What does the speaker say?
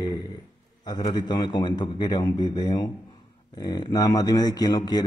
Hace ratito me comentó que quería un video. Nada más dime de quién lo quiere.